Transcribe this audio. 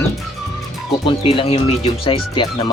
Kukunti lang yung medium size, tiyak na.